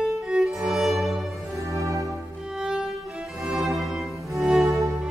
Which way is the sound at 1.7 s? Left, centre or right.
Right.